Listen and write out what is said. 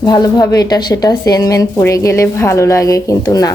ভালোভাবে এটা সেটা চেনমেন পরে গেলে ভালো লাগে, কিন্তু না।